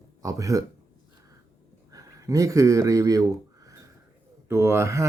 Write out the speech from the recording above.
เอาไปเถอะ นี่คือรีวิวตัว